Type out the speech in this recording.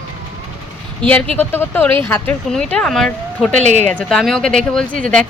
ইয়ার্কি করতে করতে ওর এই হাতের কুনুইটা আমার ঠোঁটে লেগে গেছে। তো আমি ওকে দেখে বলছি যে দেখ।